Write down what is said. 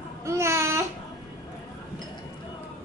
Nej.